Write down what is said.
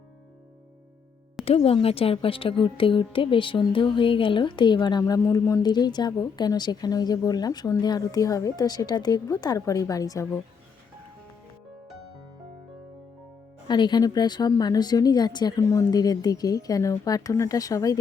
তো গঙ্গা চারপাশটা ঘুরতে ঘুরতে বেশ সন্ধেও হয়ে গেল। তো এবার আমরা মূল মন্দিরেই যাব, কেন সেখানে ওই যে বললাম সন্ধে আরতি হবে, তো সেটা দেখব, তারপরেই বাড়ি যাব। আর এখানে প্রায় সব মানুষজনই যাচ্ছে এখন মন্দিরের দিকেই, কেন প্রার্থনাটা সবাই।